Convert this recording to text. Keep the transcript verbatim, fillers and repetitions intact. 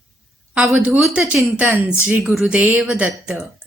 अवधूत चिंतन Shri Gurudev Datta.